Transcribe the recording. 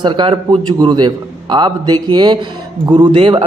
सरकार पूज्य गुरुदेव। आप देखिए गुरुदेव।